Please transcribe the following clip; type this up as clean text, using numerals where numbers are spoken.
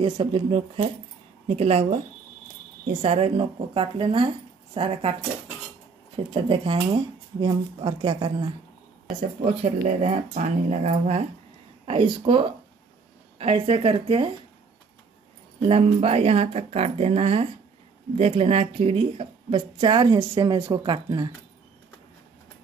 ये सब जो नोक है निकला हुआ, ये सारा नोक को काट लेना है। सारा काट के फिर तब दिखाएंगे अभी हम और क्या करना है। ऐसे पोंछ ले रहे हैं, पानी लगा हुआ है। और इसको ऐसे करके लंबा यहाँ तक काट देना है। देख लेना है कीड़ी, बस 4 हिस्से में इसको काटना है।